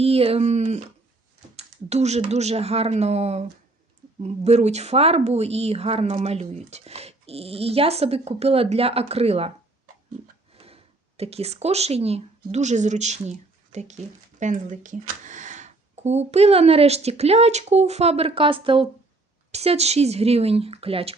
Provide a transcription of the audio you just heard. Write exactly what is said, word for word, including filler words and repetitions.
І ем, дуже-дуже гарно беруть фарбу і гарно малюють. І я собі купила для акрила такі скошені, дуже зручні такі пензлики. Купила нарешті клячку Faber-Castell, п'ятдесят шість гривень клячка.